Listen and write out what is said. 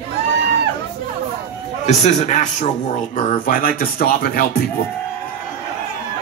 This isn't Astro World, Merv. I like to stop and help people.